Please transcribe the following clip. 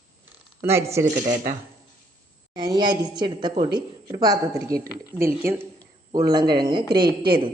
ഒന്ന് അരിച്ചെടുക്കട്ടെ കേട്ടോ. ഞാൻ ഈ അരിച്ചെടുത്ത പൊടി ഒരു പാത്രത്തിലേക്ക് ഇട്ടിട്ടുണ്ട്. ഇതിലേക്ക് ഉരുളൻകിഴങ്ങ് ഗ്രേറ്റ് ചെയ്തത്.